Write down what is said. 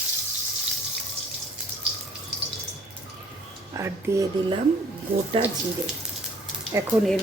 আর দিয়ে দিলাম গোটা জিরে। এখন এর